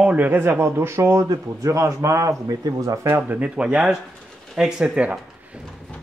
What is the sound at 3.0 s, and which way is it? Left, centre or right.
Speech, right.